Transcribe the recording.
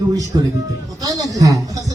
Wish করে দিতে। তাই নাকি? হ্যাঁ।